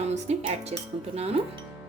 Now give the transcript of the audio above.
జామున్స్ని add చేసుకుంటున్నాను.